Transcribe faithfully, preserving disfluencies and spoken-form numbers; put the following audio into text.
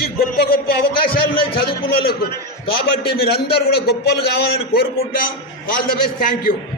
గొప్ప గొప్ప అవకాశాలు ఉన్నాయి చదువుకున్న వాళ్ళకు. కాబట్టి మీరందరూ కూడా గొప్పలు కావాలని కోరుకుంటున్నా. All the best, thank you.